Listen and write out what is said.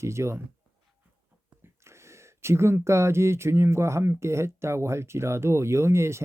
지금까지 주님과 함께 했다고 할지라도 영의